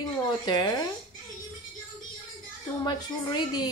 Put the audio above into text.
Water? Too much already.